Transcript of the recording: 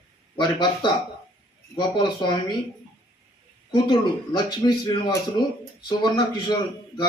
వారి భర్త గోపాలస్వామి, కూతుళ్ళు లక్ష్మీ శ్రీనివాసులు, సువర్ణ కిషోర్.